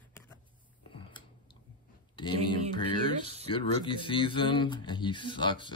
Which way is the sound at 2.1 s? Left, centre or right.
Centre.